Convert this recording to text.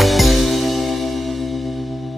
(no speech)